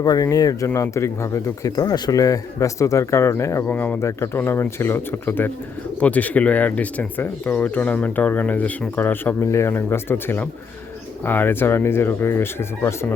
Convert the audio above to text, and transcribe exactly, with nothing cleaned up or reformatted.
পারিনি, এর জন্য আন্তরিকভাবে দুঃখিত। আসলে ব্যস্ততার কারণে এবং আমাদের একটা টুর্নামেন্ট ছিল ছোটদের পঁচিশ কিলো এয়ার ডিস্টেন্সে, তো ওই টুর্নামেন্টটা অর্গানাইজেশন করা সব মিলিয়ে অনেক ব্যস্ত ছিলাম। আর এছাড়া নিজেরও বেশ কিছু পার্সোনাল।